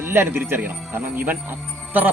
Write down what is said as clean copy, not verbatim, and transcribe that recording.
എല്ലാവരും തിരിച്ചറിയണം. കാരണം ഇവൻ അത്ര